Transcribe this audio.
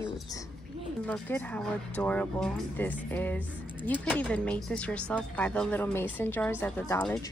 Cute. Look at how adorable this is. You could even make this yourself. Buy the little mason jars at the Dollar Tree.